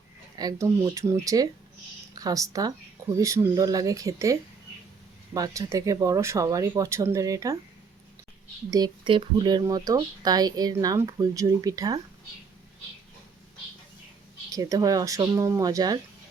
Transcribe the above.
একদম মুচমুচে খাস্তা, খুবই সুন্দর লাগে খেতে। বাচ্চা থেকে বড় সবারই পছন্দের এটা। দেখতে ফুলের মতো, তাই এর নাম ফুলঝুরি পিঠা। খেতে হয় অসম্ভব মজার।